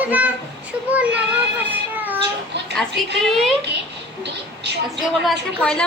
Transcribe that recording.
শুভ নববর্ষ। আজকে কি? আজকে বলো, আজকে পয়লা।